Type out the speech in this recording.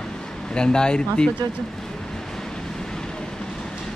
2000.